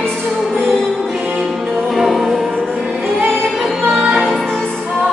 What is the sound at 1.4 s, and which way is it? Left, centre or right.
Music, centre.